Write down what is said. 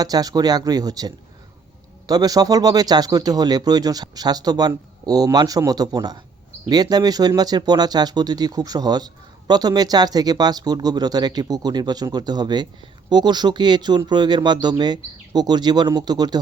চাষ করে আগ্রহী হচ্ছেন। তবে সফলভাবে চাষ করতে হলে প্রয়োজন স্বাস্থ্যবান ও মানসম্মত পোনা। ভিয়েতনামি শৈল মাছের পোনা চাষ পদ্ধতি খুব সহজ। প্রথমে 4 থেকে 5 ফুট গভীরতার একটি পুকুর নির্বাচন করতে হবে। পুকুর শুকিয়ে চুন প্রয়োগের মাধ্যমে পুকুর জীবাণুমুক্ত করতে।